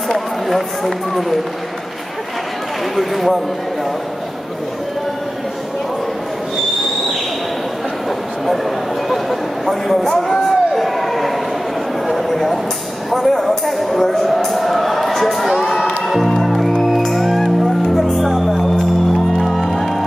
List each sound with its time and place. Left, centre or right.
0.1 s speech: centre
3.0 s speech: centre
9.1 s a sound: centre
16.1 s music: centre